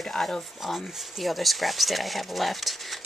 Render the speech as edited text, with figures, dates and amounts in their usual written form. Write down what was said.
Out of the other scraps that I have left.